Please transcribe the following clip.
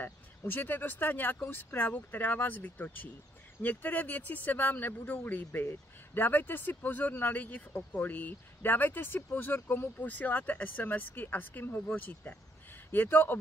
Můžete dostat nějakou zprávu, která vás vytočí. Některé věci se vám nebudou líbit. Dávejte si pozor na lidi v okolí, dávejte si pozor, komu posíláte SMSky a s kým hovoříte. Je to